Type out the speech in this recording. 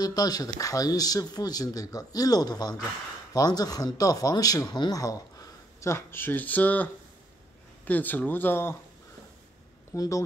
大学的开运市附近的一个一楼的房子，房子很大，房型很好。这水车、电磁炉灶、运动。